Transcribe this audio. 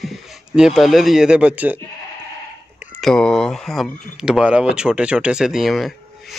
ये पहले दिए थे बच्चे, तो अब दोबारा वो छोटे छोटे से दिए हुए हैं।